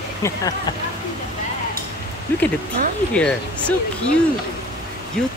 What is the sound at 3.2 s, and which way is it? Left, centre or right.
Speech, centre.